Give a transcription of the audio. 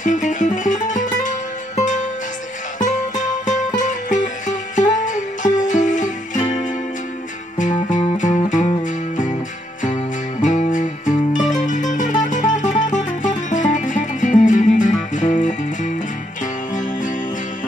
Has dejado tu primer amor.